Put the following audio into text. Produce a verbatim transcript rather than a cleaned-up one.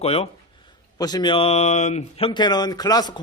고요. 보시면 형태는 클라스.